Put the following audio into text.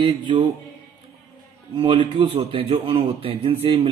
जो मॉलिक्यूल्स होते हैं, जो अणु होते हैं, जिनसे।